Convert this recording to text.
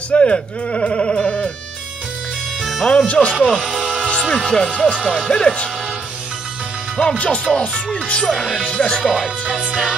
Say it. I'm just a sweet transvestite. Hit it! I'm just a sweet transvestite.